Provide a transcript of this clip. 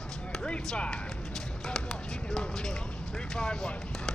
3-5. 3-5-1.